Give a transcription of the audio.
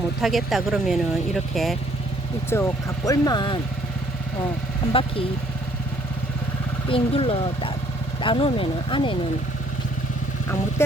못하겠다 그러면은 이렇게 이쪽 각골만 한 바퀴 삥 둘러 따놓으면은 안에는 아무.